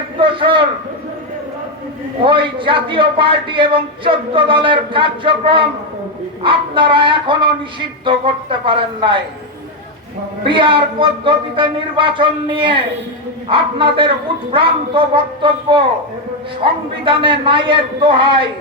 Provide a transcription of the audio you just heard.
দোসর ওই জাতীয় পার্টি এবং 14 দলের কার্যক্রম আপনারা এখনো নিষিদ্ধ করতে পারেন নাই। পিআর পদ্ধতিতে নির্বাচন নিয়ে আপনাদের উদ্ভ্রান্ত বক্তব্য সংবিধানে নাইয়ের দোহাই।